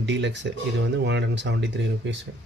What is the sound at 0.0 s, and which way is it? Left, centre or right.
Speech, right.